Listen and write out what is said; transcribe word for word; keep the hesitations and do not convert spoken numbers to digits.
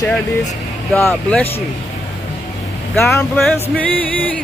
Share this. God bless you. God bless me.